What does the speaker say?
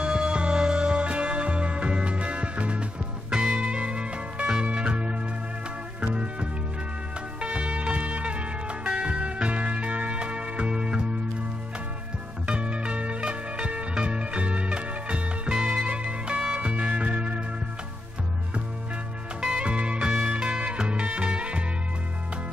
(no speech)